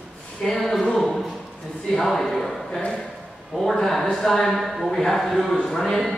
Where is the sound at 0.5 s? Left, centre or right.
Centre.